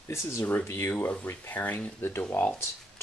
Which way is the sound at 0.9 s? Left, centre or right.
Left.